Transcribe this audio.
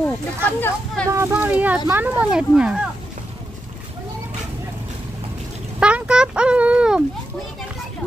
Abang-abang lihat, mana monyetnya? Tangkap, Om.